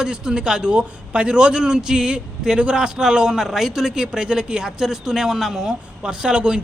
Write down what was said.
ఇస్తుంది కాదు, 10 రోజుల నుంచి తెలుగు రాష్ట్రాల్లో ఉన్న రైతులకి ప్రజలకి హెచ్చరిస్తూనే ఉన్నాము వర్షాల గురించి.